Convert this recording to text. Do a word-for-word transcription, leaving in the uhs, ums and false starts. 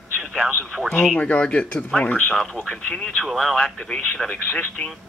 two thousand fourteen. Oh my god, get to the point. Microsoft will continue to allow activation of existing